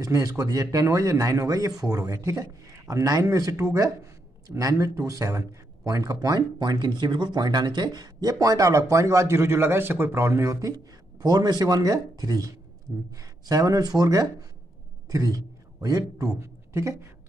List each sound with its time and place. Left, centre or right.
0.0 s speech: right
11.2 s a man's voice: right